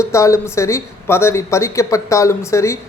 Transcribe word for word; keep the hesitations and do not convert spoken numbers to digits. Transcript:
கொடுத்தாலும் சரி, பதவி பறிக்கப்பட்டாலும் சரி.